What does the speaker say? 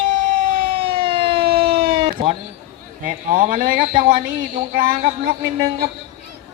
บอล แหกออกมาเลยครับจังหวะนี้ตรงกลางครับล็อกนิดนึงครับ